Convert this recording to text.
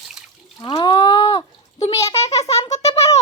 তুমি একা একা স্নান করতে পারো?